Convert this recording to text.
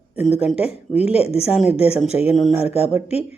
ఎందుకంటే వీళ్ళే దిశానిర్దేశం చేయనున్నారు కాబట్టి.